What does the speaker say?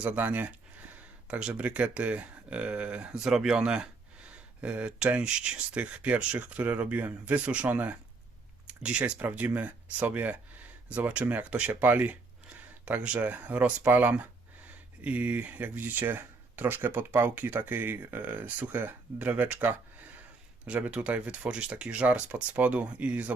Zadanie. Także brykety zrobione. Część z tych pierwszych, które robiłem, wysuszone. Dzisiaj sprawdzimy sobie, zobaczymy, jak to się pali. Także rozpalam i jak widzicie, troszkę podpałki, takiej suche dreweczka, żeby tutaj wytworzyć taki żar spod spodu i